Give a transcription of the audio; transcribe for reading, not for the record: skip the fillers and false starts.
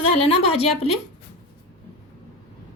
झालं ना भाजी आपली.